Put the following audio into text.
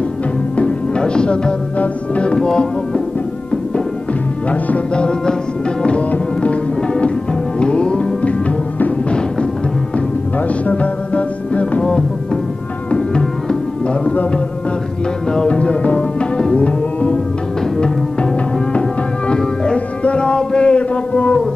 رشه در دست باغبان، رشه در دست باغبان، رشه در دست باغبان، لرزه بر نخل نوجوان. اضطراب.